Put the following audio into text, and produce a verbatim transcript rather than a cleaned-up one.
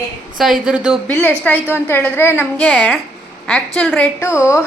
So ಇದ್ರದ್ದು bill ಎಷ್ಟಾಯಿತು ಅಂತ ಹೇಳಿದ್ರೆ ನಮಗೆ ಆ್ಯಕ್ಚುಲ್ ರೇಟು.